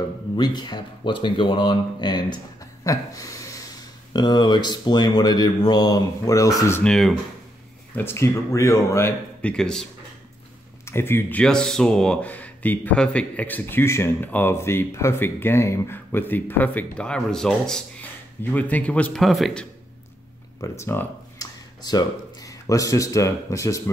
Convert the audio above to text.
Recap what's been going on and oh, explain what I did wrong. What else is new? Let's keep it real, right? Because if you just saw the perfect execution of the perfect game with the perfect die results, you would think it was perfect, but it's not. So let's just move.